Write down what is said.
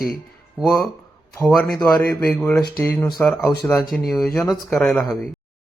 व फवारणीद्वारे वेगवेगळ्या स्टेजनुसार औषधांचे नियोजनच करायला हवे.